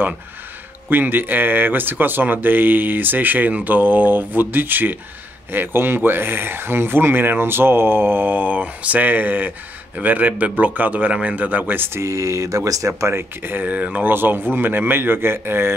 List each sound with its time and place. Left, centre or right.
0.8 s speech: right
12.0 s speech: right
13.1 s speech: right